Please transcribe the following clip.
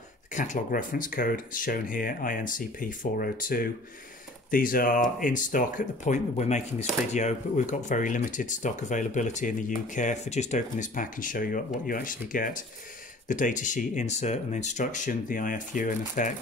The catalogue reference code is shown here, INCP 402. These are in stock at the point that we're making this video, but we've got very limited stock availability in the UK. If I just open this pack and show you what you actually get, the datasheet insert and the instruction, the IFU in effect.